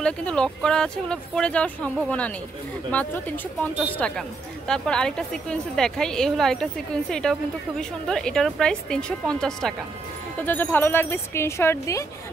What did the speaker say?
কিন্তু লক করা আছে, এগুলো পড়ে যাওয়ার সম্ভাবনা নেই। মাত্র 350 টাকা। তারপর আরেকটা সিকোয়েন্সে দেখাই, এই হলো আরেকটা সিকোয়েন্সে, এটাও কিন্তু খুবই সুন্দর, এটারও প্রাইস 350 টাকা। তো যা যা ভালো লাগবে স্ক্রিনশট দিয়ে।